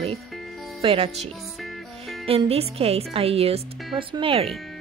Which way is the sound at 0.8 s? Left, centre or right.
Centre.